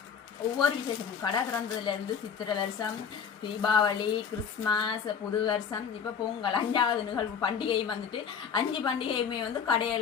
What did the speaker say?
ஒவ்வொரு விசேஷமும் கடை திறந்ததுலேருந்து சித்திரை வருஷம், தீபாவளி, கிறிஸ்மஸ், புது வருஷம், இப்போ பொங்கல், அஞ்சாவது நிகழ்வு பண்டிகையும் வந்துட்டு 5 பண்டிகையுமே வந்து கடையில்.